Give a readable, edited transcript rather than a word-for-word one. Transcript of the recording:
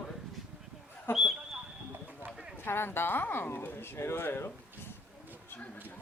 잘한다. 에러야, 에러? 지금 이게.